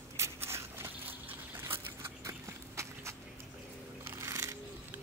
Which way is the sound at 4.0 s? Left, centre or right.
Right.